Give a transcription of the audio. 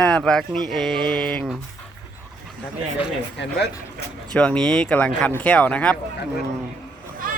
น่ารักนี่เอง แฮนเบิร์ก ช่วงนี้กำลังคันแค้วนะครับ